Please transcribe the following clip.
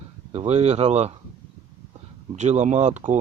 Виграла бджоломатку.